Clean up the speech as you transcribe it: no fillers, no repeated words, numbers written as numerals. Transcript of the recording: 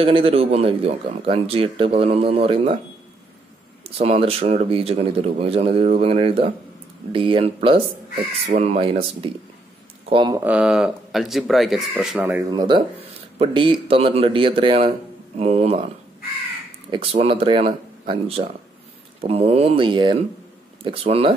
ബീജഗണിത രൂപം ഒന്ന് എഴുതി നോക്കാം നമുക്ക്. 5, 8, 11 എന്ന് പറയുന്ന സമാന്തര ശ്രേണിയുടെ ബീജഗണിത രൂപം. ബീജഗണിത രൂപം എങ്ങനെ എഴുതാം? Dn plus x1 minus d. Algebraic എക്സ്പ്രഷനാണ് എഴുതുന്നത്. ഇപ്പോൾ ഡി തന്നിട്ടുണ്ട്. ഡി എത്രയാണ്? 3 ആണ്. x1 എത്രയാണ്? 5 ആണ്. അപ്പോൾ 3n x1.